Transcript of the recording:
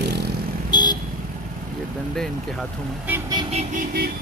ये डंडे इनके हाथों में।